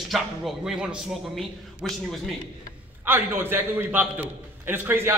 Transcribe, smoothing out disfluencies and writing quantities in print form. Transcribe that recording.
Drop the roll. You ain't want to smoke with me, wishing you was me. I already know exactly what you about to do. And it's crazy how